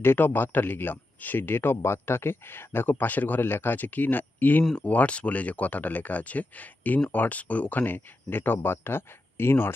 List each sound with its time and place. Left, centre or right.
0.0 s speech: left